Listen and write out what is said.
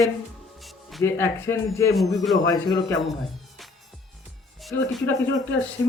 যে অ্যাকশন যে মুভিগুলো হয় সেগুলো কেমন হয়? সেগুলো কিছুটা কিছু একটা।